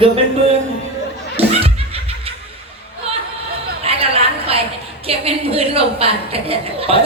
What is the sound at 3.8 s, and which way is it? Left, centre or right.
Chatter, right.